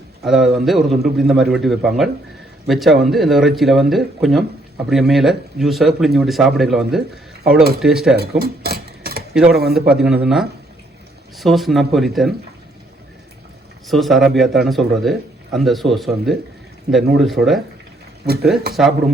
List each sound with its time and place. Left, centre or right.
0.3 s speech: centre
8.1 s a sound: right
9.3 s speech: centre
13.8 s speech: centre
18.7 s speech: centre